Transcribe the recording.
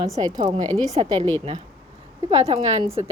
อนใส่ทองเลย อันนี้สแตนเลสนะ พี่ปาทำงานสแต